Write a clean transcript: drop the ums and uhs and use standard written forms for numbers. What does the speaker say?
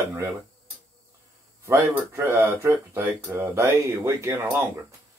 Really. Favorite trip to take, day, weekend, or longer?